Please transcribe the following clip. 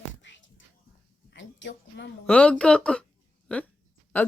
안 귀엽구만 뭐. 어, 응? 아,